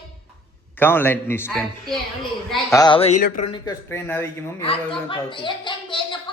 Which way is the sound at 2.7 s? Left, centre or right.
Centre.